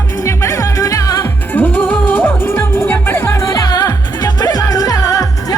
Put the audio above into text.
ഞമ്മള് കാണൂല, ഒന്നും ഞമ്മള് കാണൂല, ഞമ്മള് കാണൂല.